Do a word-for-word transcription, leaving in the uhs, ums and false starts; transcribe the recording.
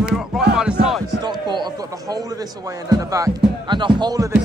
We're right by the side. Stockport have got the whole of this away end at the back and the whole of this.